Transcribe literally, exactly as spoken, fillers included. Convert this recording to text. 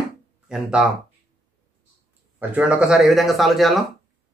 ఎంత? మరి చూడండి ఒకసారి ఏ విధంగా సాల్వ్ చేయాలో.